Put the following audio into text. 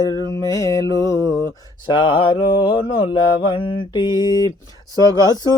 కర్మేలు షారోనుల వంటి సొగసు.